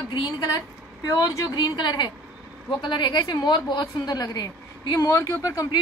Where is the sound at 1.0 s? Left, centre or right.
Left.